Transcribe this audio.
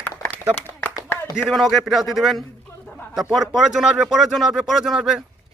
তা দিয়ে দেবেন, ওকে প্রাইজ দিয়ে দেবেন। তারপর পরের জন আসবে, পরের জন আসবে, পরের জন আসবে।